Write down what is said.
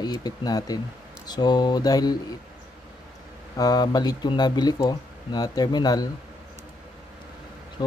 Ipit natin. So dahil maliit yung nabili ko na terminal, so